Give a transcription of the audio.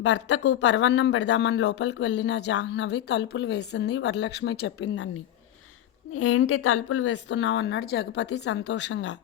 భర్తకు పరవన్నం పెడదామని లోపలికి వెళ్ళిన జాహ్నవి తలుపులు వేసింది వరలక్ష్మి చెప్పిందని. ఏంటి తలుపులు వేస్తున్నావు అన్నాడు జగపతి సంతోషంగా.